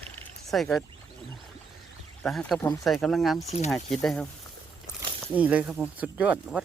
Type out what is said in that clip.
ใส่กับตาครับผม ใส่กำลังงาม 4-5 ขีดได้ครับ นี่เลยครับผม สุดยอดวัด